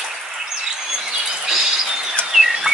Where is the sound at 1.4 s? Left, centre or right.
Centre.